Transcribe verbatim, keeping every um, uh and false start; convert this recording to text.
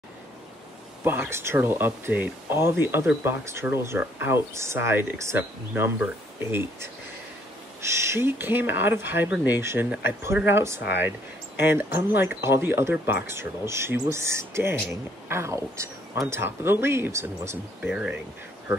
Box turtle update. All the other box turtles are outside except number eight. She came out of hibernation. I put her outside, and unlike all the other box turtles, she was staying out on top of the leaves and wasn't burying her.